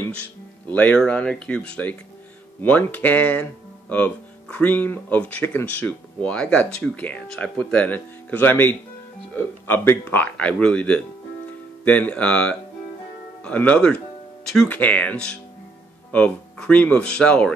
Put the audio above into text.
Layered on a cube steak. 1 can of cream of chicken soup. Well, I got 2 cans. I put that in because I made a big pot. I really did. Then another 2 cans of cream of celery.